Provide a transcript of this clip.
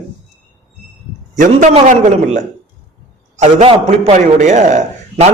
எந்த மகான்களும் இல்லை. அதுதான் புலிப்பாணியுடைய.